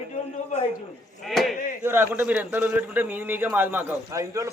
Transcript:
బయట ఉండు, బయట ఉండు. రాకుంటే మీరు ఎంత రోజులు పెట్టుకుంటే మీది మీకే, మాది మాకు. ఆ ఇంట్లో.